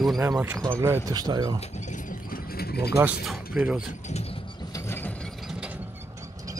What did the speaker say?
U Nemačku, a gledajte šta je ovo. Bogatstvo prirode.